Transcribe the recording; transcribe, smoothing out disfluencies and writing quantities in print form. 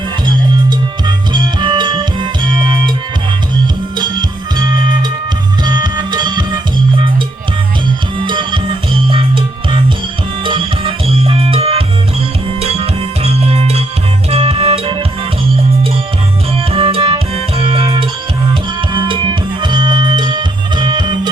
(no speech)